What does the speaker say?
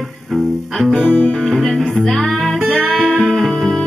Ako umrem sada.